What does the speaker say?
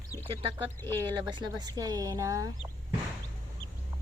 Di ka takot eh. Labas-labas ka eh, na.